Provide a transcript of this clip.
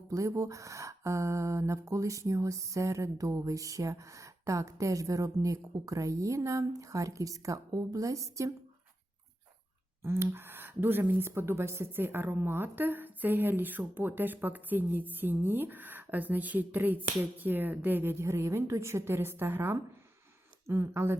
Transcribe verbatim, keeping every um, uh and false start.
Впливу е, навколишнього середовища. Так, теж виробник Україна, Харківська область. Дуже мені сподобався цей аромат. Цей гель йшов по, теж по акційній ціні, значить, тридцять дев'ять гривень, тут чотириста грам. Але